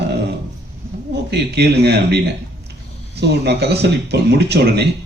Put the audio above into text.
Okay கேளுங்க அப்படின்னு. So நான் கதை சொல்லி முடிச்ச உடனே.